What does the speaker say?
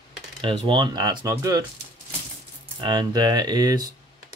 There's one, that's not good. And there is